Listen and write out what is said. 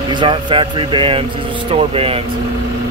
These aren't factory bands, these are store bands.